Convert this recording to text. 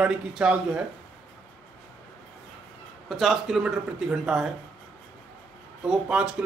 गाड़ी की चाल जो है 50 किलोमीटर प्रति घंटा है, तो वो 5 किलोमीटर।